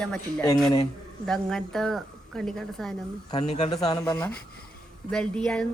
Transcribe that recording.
പറ്റില്ല. എങ്ങനെ? ഇതങ്ങനത്തെ കണ്ണി കണ്ട സാധനം. കണ്ണി കണ്ട സാധനം പറഞ്ഞ വെൽഡ് ചെയ്യാനൊന്നും.